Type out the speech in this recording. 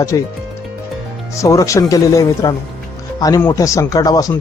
संरक्षण केलेले आहे मित्रांनो आणि मोठ्या संकटापासून.